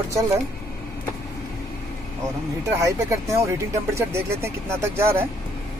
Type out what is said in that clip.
चल रहा है और हम हीटर हाई पे करते हैं और हीटिंग टेम्परेचर देख लेते हैं कितना तक जा रहा है।